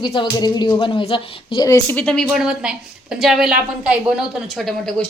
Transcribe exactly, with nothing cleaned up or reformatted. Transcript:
वगैरे व्हिडिओ बनवायचा. म्हणजे रेसिपी तर मी बनवत नाही, पण ज्या वेळेला आपण काही बनवतो ना छोट्या मोठ्या गोष्टी.